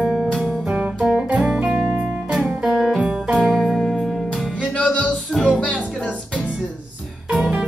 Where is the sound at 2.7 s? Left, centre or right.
Centre.